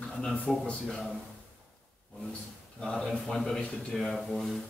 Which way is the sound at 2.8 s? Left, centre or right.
Centre.